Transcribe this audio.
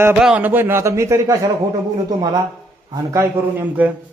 भावानं बहिण, आता मी तरी कशाला खोटं बोलू तुम्हाला आणि काय करू नेमकं?